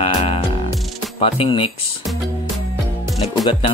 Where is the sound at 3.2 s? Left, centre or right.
Centre.